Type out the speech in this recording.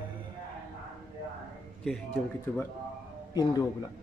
Okey, jom kita buat indoor pula.